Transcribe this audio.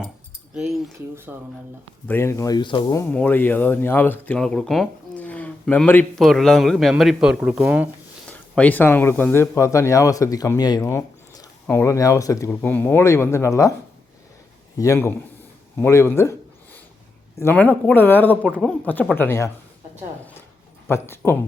பிரெயினுக்கு யூஸ் ஆகும் நல்லா. பிரெயினுக்கு நல்லா யூஸ் ஆகும். மூளை, அதாவது ஞாபக சக்தி நல்லா கொடுக்கும். மெமரி பவர் இல்லாதவங்களுக்கு மெமரி பவர் கொடுக்கும். வயசானவங்களுக்கு வந்து பார்த்தா ஞாபக சக்தி கம்மியாயிரும், அவங்கள ஞாபக சக்தி கொடுக்கும். மூளை வந்து நல்லா இயங்கும். மூளை வந்து நம்ம என்ன கூட வேறு ஏதாவது போட்டிருக்கோம்? பச்சை பட்டாணியா? பச்சை. பச்சை.